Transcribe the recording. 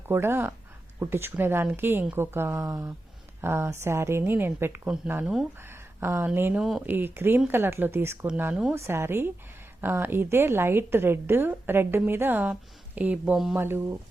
కూడా కుట్టించుకునేదానికి ఇంకొక శారీని నేను పెట్టుకుంటున్నాను. నేను ఈ క్రీమ్ కలర్లో తీసుకున్నాను శారీ. ఇదే లైట్ రెడ్ మీద ఈ బొమ్మలు.